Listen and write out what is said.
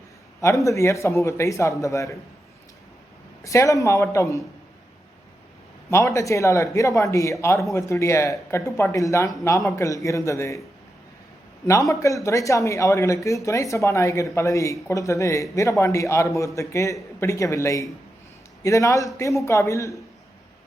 அருந்ததியர் சமூகத்தை சார்ந்தவர். சேலம் மாவட்ட செயலாளர் வீரபாண்டி ஆறுமுகத்துடைய கட்டுப்பாட்டில்தான் நாமக்கல் இருந்தது. நாமக்கல் துரைசாமி அவர்களுக்கு துணை சபாநாயகர் பதவி கொடுத்தது வீரபாண்டி ஆறுமுகத்துக்கு பிடிக்கவில்லை. இதனால் திமுகவில்